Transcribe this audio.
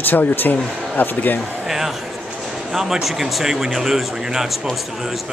Tell your team after the game? Yeah, not much you can say when you lose, when you're not supposed to lose. But.